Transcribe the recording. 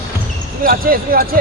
수비 같이, 수비 같이.